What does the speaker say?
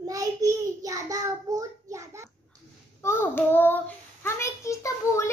मैं भी ज्यादा, बहुत ज्यादा। ओहो, हम एक चीज तो भूल।